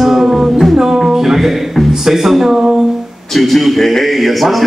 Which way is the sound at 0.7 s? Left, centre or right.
Centre.